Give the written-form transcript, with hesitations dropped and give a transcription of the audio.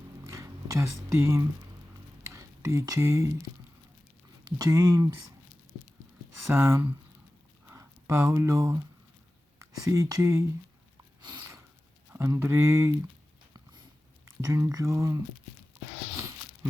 Justin, TJ, James, Sam, Paulo, CJ, Andre, Junjun.